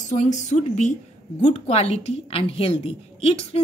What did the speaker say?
Sowing should be good quality and healthy. It's